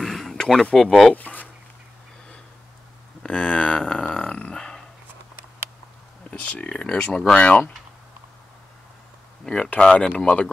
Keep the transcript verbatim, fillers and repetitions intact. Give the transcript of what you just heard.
twenty-four volt, and let's see here, there's my ground. I got tied into my other